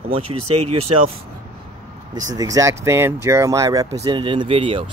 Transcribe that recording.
I want you to say to yourself, this is the exact van Jeramiah represented in the video.